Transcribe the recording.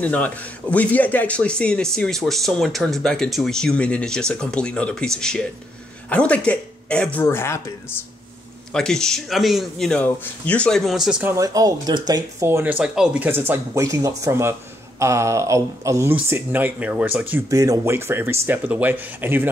Not, we've yet to actually see in a series where someone turns back into a human and is just a complete and utter piece of shit. I don't think that ever happens. Like, I mean, you know, usually everyone's just kind of like, oh, they're thankful, and it's like, oh, because it's like waking up from a lucid nightmare where it's like you've been awake for every step of the way and you've